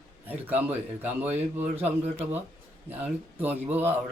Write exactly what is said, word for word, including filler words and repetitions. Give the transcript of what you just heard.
എടുക്കാൻ പോയി. എടുക്കാൻ പോയി ഇപ്പോൾ ഒരു സൗണ്ട് കേട്ടപ്പോൾ ഞാൻ നോക്കിയപ്പോൾ അവിടെ.